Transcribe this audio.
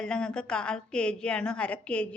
നിങ്ങൾക്ക് 1/4 kg ആണോ 1/2 kg.